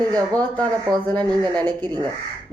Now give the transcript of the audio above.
நீங்கள் வேர்த்தான பர்சனாக நீங்கள் நினைக்கிறீங்க.